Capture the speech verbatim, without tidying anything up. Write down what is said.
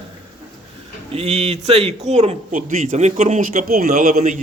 І цей корм, от дивіться, в них кормушка повна, але вони.